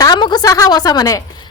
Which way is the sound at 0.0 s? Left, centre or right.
Centre.